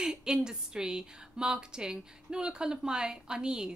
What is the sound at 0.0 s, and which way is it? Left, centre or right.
A woman's voice, centre.